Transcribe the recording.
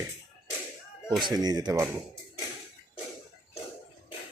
পৌঁছে নিয়ে যেতে পারবো।